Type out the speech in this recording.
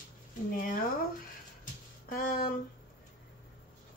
Now,